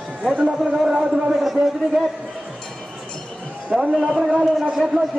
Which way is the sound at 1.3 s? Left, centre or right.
Centre.